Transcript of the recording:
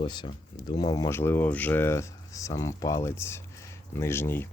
Думав, можливо, вже сам палець нижній.